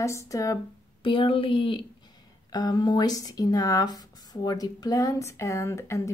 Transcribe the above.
Just barely moist enough for the plants and the